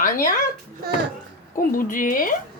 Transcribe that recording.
아니야? 응. 그건 뭐지?